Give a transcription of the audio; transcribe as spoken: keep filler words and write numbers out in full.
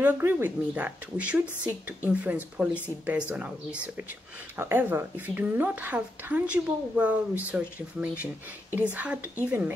You agree with me that we should seek to influence policy based on our research. However, if you do not have tangible, well-researched information, it is hard to even make